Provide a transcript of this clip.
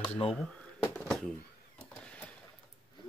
Noble. 2.